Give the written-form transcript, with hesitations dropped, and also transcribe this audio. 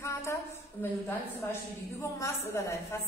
Kater. Und wenn du dann zum Beispiel die Übung machst oder dein